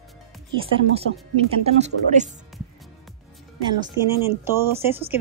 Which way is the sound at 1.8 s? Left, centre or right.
Right.